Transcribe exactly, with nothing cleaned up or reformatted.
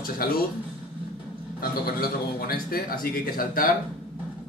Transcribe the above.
Mucha salud, tanto con el otro como con este, así que hay que saltar.